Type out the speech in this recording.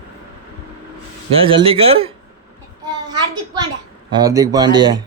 જા, જલ્દી કર. હાર્દિક પાંડ્યા. હાર્દિક પાંડ્યા.